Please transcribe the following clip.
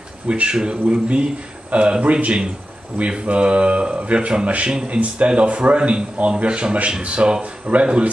Which will be bridging with virtual machine instead of running on virtual machine. So Red will